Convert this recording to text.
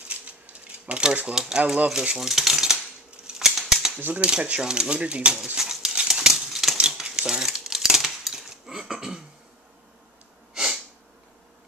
My first glove. I love this one. Just look at the texture on it. Look at the details. Sorry.